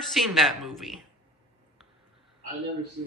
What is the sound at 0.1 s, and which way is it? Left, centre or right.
Speech, centre.